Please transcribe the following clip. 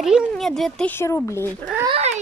Мне 2000 рублей.